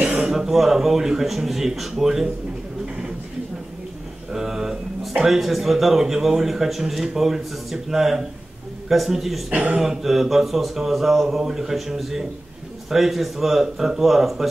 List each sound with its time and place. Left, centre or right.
0.3 s speech: centre
4.3 s speech: centre
9.5 s speech: right
9.8 s speech: centre